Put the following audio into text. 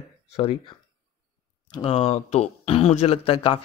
Sorry. तो मुझे लगता है काफ़ी।